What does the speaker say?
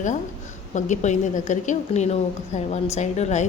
మగ్గిపోయింది దగ్గరికి. నేను ఒక one side rice.